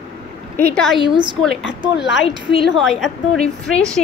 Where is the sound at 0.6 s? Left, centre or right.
Centre.